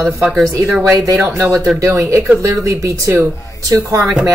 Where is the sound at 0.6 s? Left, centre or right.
Right.